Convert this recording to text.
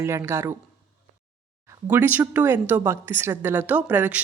కళ్యాణ్ గారు. గుడి చుట్టూ ఎంతో భక్తి శ్రద్ధలతో ప్రదక్షిణ.